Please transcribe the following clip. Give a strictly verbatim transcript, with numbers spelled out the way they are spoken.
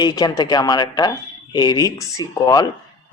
এইখান থেকে আমার একটা এই রিক্সি কল।